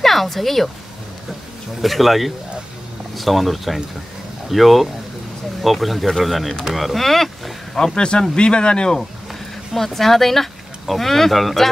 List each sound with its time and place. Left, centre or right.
0.0 s speech: centre
1.8 s speech: centre
7.8 s speech: left
9.8 s speech: centre